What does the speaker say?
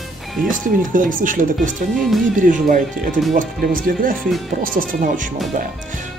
Если вы никогда не слышали о такой стране, не переживайте, это не у вас проблемы с географией, просто страна очень молодая.